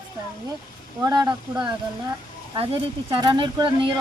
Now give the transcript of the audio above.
ಓಡಾಡೋಕೆ ಕೂಡ ಆಗಲ್ಲ. ಅದೇ ರೀತಿ ಚರಂಡಿ ಕೂಡ ನೀರು.